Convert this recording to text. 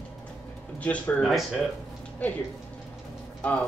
Just for... Nice hit. Thank you.